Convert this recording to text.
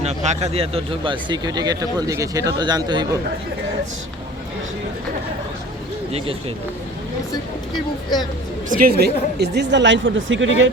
না, ফাঁকা দিয়ে তো ঢুকবা, সিকিউরিটি গেটটা কোন দিকে সেটা তো জানতে হইব। জিজ্ঞেস করে। Excuse me, is this the line for the security gate?